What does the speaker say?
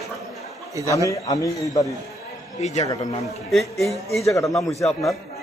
আমি এই বাড়ির। এই জায়গাটার নাম কি? এই জায়গাটার নাম হয়েছে আপনার।